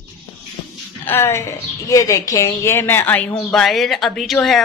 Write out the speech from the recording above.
ये देखें, ये मैं आई हूँ बाहर। अभी जो है।